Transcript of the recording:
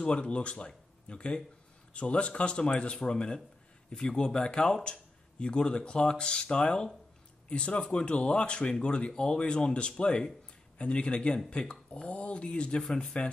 What it looks like. Okay, so let's customize this for a minute. If you go back out, you go to the clock style. Instead of going to the lock screen, go to the always on display, and then you can again pick all these different fancy